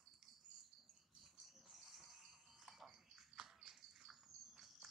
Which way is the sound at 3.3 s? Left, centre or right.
Right.